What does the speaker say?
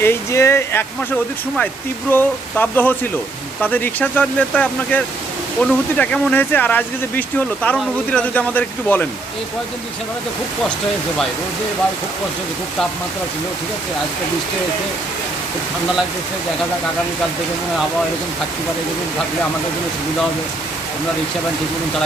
এই যে এক মাসের অধিক সময় তীব্র তাপদাহ ছিল, তাতে রিক্সা চালাতে আপনাকে অনুভূতিটা কেমন হয়েছে, আর আজকে যে বৃষ্টি হলো তার অনুভূতিটা যদি আমাদের একটু বলেন। এই কয়েকদিন রিক্সা চালাতে খুব কষ্ট হয়েছে ভাই, রোদে ভাই খুব কষ্ট হয়েছে, খুব তাপমাত্রা ছিল, ঠিক আছে। আজকে বৃষ্টি হয়েছে, খুব ঠান্ডা লাগতেছে। দেখা যাক আগামীকাল থেকে মনে হয় আবহাওয়া এরকম থাকতে পারে, এরকম থাকলে আমাদের জন্য সুবিধা হবে, আমরা রিক্সা ভ্যান ঠিক মতন চালাই।